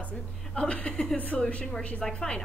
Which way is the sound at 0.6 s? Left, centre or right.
Left.